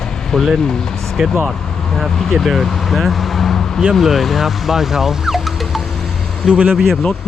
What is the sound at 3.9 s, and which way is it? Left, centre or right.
Speech, centre.